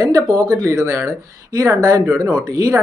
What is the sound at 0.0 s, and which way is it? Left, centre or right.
Speech, right.